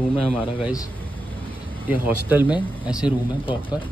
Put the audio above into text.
Room है हमारा guys, ये हॉस्टल में ऐसे रूम है प्रॉपर।